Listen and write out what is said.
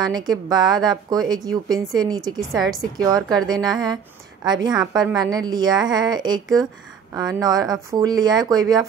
आने के बाद आपको एक you pin से नीचे की साइड सिक्योर कर देना है। अब यहाँ पर मैंने लिया है एक फूल लिया है, कोई भी आप।